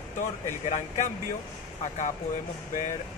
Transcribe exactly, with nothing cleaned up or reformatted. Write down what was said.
Thor, el gran cambio. Acá podemos ver.